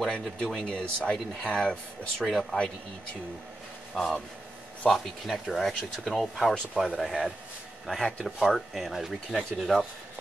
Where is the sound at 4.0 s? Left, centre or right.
Centre.